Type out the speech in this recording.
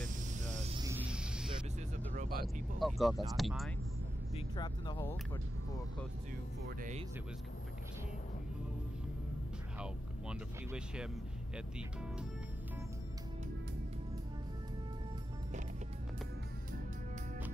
The services of the robot people. He did Oh god, that's pink. not mind being trapped in the hole for close to 4 days. It was how wonderful. We wish him at the.